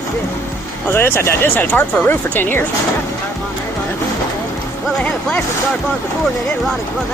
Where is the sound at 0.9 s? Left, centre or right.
Left.